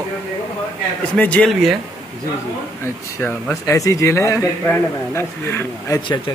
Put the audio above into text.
इसमें जेल भी है? जी जी। अच्छा, बस ऐसी जेल है, ट्रेंड में है ना इसलिए। अच्छा।